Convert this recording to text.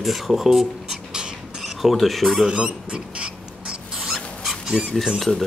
Just hold the shoulder, not this hamster.